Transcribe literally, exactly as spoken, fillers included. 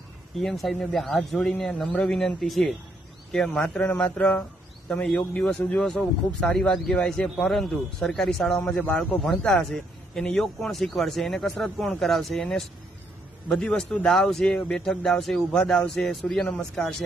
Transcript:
PM સાહેબને બે હાથ જોડીને નમ્ર વિનંતી છે કે માત્ર ને માત્ર તમે યોગ દિવસ ઉજવો છો, ખૂબ સારી વાત કહેવાય છે, પરંતુ સરકારી શાળાઓમાં જે બાળકો ભણતા હશે એને યોગ કોણ શીખવાડશે, એને કસરત કોણ કરાવશે, એને બધી વસ્તુ દાવ છે, બેઠક દાવ છે, ઊભા દાવ છે, સૂર્ય નમસ્કાર છે.